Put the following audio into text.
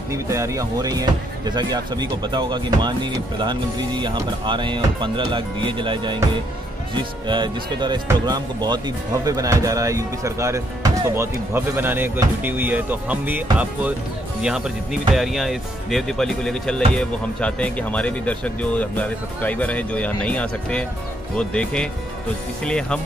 जितनी भी तैयारियां हो रही हैं, जैसा कि आप सभी को पता होगा कि माननीय प्रधानमंत्री जी यहां पर आ रहे हैं और 15 लाख दिए जलाए जाएंगे, जिसके द्वारा इस प्रोग्राम को बहुत ही भव्य बनाया जा रहा है। यूपी सरकार इसको बहुत ही भव्य बनाने को जुटी हुई है। तो हम भी आपको यहाँ पर जितनी भी तैयारियाँ इस देव दीपावली को लेकर चल रही है, वो हम चाहते हैं कि हमारे भी दर्शक जो हमारे सब्सक्राइबर हैं, जो यहाँ नहीं आ सकते हैं, वो देखें। तो इसलिए हम।